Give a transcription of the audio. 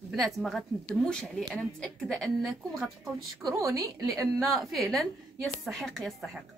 البنات ما غتندموش عليه، أنا متأكدة انكم غتبقاو تشكروني لأن فعلا يستحق يستحق.